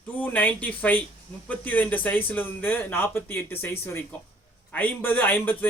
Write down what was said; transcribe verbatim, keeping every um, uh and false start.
Two ninety five. முப்பத்தி ரெண்டு சைஸ்லேருந்து நாற்பத்தி எட்டு சைஸ் வரைக்கும். ஐம்பது ஐம்பத்தி.